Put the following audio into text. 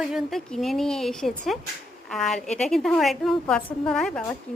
পর্যন্ত কিনে নিয়ে এসেছে। আর এটা কিন্তু আমার একদম পছন্দ নয়, বাবা।